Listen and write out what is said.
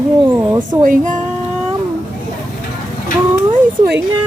โห สวยงาม โอ้ยสวยงา